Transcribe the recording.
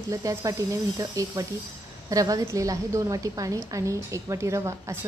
त्याच वाटीने मी इथं 1 वाटी रवा घेतलेला आहे. 2 वाटी पाणी आणि 1 वाटी रवा असं.